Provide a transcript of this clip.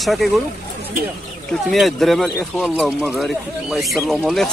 شحال كيقولوا؟ 300 درهم الاخوة، اللهم بارك، الله يسر الأمور.